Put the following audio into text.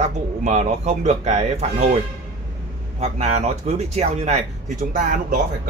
Tác vụ mà nó không được cái phản hồi hoặc là nó cứ bị treo như này thì chúng ta lúc đó phải.